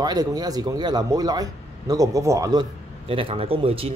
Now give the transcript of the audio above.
Lõi đây có nghĩa là gì? Có nghĩa là mỗi lõi nó gồm có vỏ luôn. Đây này, thằng này có 19.